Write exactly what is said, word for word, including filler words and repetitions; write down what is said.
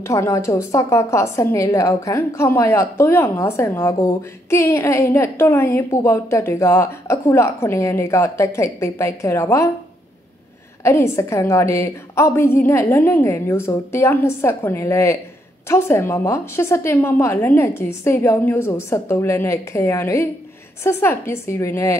ဌာနချုပ်စကခဆယ့်နှစ်လက်အောက်ခံခမရသုံးရာ့ငါးဆယ့်ငါးကို K N L A နဲ့တော်လှန်ရေးပူးပေါင်းတပ်တွေကအခုလကိုးရက်နေ့ကတိုက်ခိုက်သိမ်းပိုက်ခဲ့တာပါ။အဲ့ဒီစခန်းကနေ R P G နဲ့လက်နက်ငယ်မျိုးစုံတစ်ရာနှစ်ဆယ့်ခုနစ်လက်ခြောက်ဆယ်မမရှစ်ဆယ့်တစ်မမလက်နက်ကြီးစေပြောင်းမျိုးစုံဆယ့်သုံးလက်နဲ့ခဲယမ်းတွေဆက်ဆက်ပစ္စည်းတွေနဲ့